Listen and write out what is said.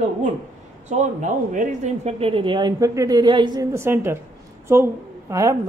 The wound. So now where is the infected area? Infected area is in the center. So I am